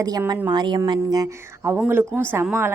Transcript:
அம்மன் மாரியம்மனுங்க. அவங்களுக்கும் செம்ம.